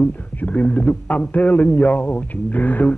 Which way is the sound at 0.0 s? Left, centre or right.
Left.